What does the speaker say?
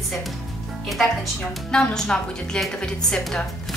Рецепт. Итак, начнем. Нам нужна будет для этого рецепта